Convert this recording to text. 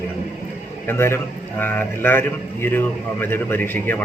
എന്തായാലും എല്ലാവരും ഈ ഒരു മെത്തേഡ് പരീക്ഷിക്കുക.